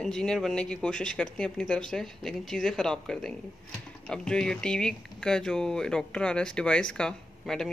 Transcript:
Engineer बनने की कोशिश करती हैं अपनी तरफ से, लेकिन चीज़ें ख़राब कर देंगी। अब जो ये टीवी का जो अडॉप्टर आ रहा है इस डिवाइस का, मैडम।